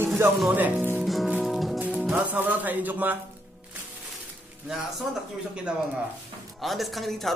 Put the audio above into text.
Jong none. Na sabarang cha·enjokma. Na·song dake mesokgenba anga. Angade skang.